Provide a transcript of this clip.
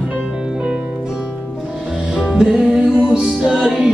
Me gustaría.